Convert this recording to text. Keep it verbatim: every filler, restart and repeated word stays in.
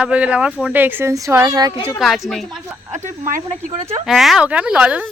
হয়ে গেল আমার ফোনটা এক্সচেঞ্জ ছাড়া ছাড়া কিছু কাজ নেই। আর তুই মায়ের ফোনে কি করেছো? হ্যাঁ, ওকে আমি লজেন্স।